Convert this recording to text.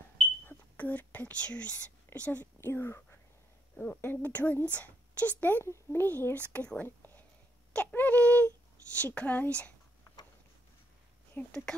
Up good pictures of you and the twins. Just then, Minnie hears giggling. Get ready, she cries. Here they come.